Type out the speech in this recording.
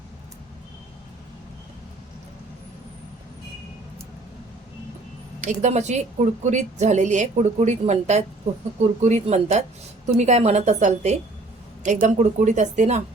एकदम अशी कुरकुरीत झालेली आहे. कुडकुडीत म्हणतात, कुरकुरीत म्हणतात, तुम्ही काय म्हणत असाल ते. एकदम कुडकुडीत असते ना.